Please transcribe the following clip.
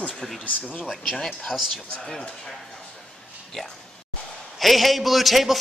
One's pretty disgusting. Those are like giant pustules. Ew. Yeah. Hey, hey, Blue Table.